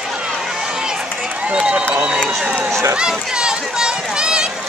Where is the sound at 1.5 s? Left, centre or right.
Right.